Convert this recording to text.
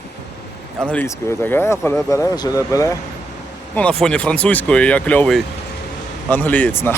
Англійською так, холе-бере, желе-бере. Ну, на фоні французької я кльовий англієць.